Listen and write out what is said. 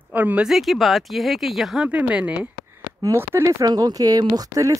और मज़े की बात यह है कि यहाँ पे मैंने मुख्तलिफ़ रंगों के मुख्तलिफ़।